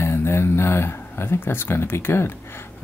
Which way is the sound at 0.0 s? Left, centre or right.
Left.